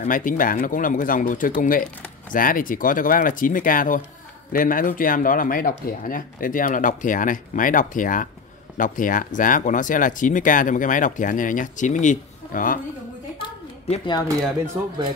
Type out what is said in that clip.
Máy tính bảng nó cũng là một cái dòng đồ chơi công nghệ. Giá thì chỉ có cho các bác là 90k thôi. Lên mã giúp cho em đó là máy đọc thẻ nhá. Lên cho em là đọc thẻ này, máy đọc thẻ. Đọc thẻ, giá của nó sẽ là 90k cho một cái máy đọc thẻ này nhá, 90.000. Đó. Tiếp theo thì bên shop về.